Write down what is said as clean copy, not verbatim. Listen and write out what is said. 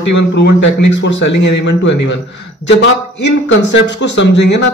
41 proven techniques for selling anyone to anyone. जब आप इन concepts को समझेंगे ना।